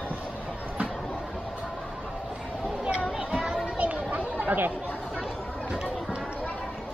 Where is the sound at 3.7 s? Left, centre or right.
Right.